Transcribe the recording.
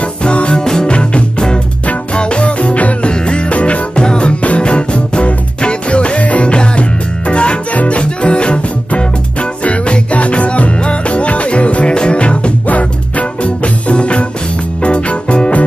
Son, I work till the evening come. If you ain't got nothing to do, say we got some work for you. Yeah. Work.